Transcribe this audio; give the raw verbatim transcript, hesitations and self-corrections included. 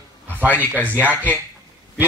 Hafanyi kazi yake.